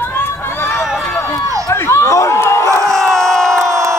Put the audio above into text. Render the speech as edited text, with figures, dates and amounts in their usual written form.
¡Gol!